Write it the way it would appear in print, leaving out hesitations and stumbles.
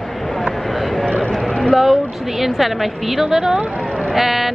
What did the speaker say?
Low to the inside of my feet a little, and